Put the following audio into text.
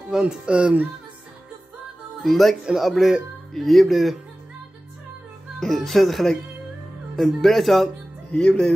Want like en abonneer hier beneden. En zet gelijk een belletje aan hier beneden.